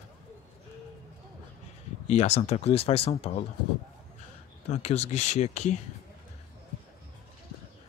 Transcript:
E a Santa Cruz faz São Paulo. Então aqui os guichês aqui.